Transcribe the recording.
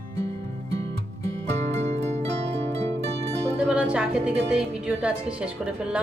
সন্ধ্যেবেলা চা খেতে খেতে এই ভিডিওটা আজকে শেষ করে ফেললাম।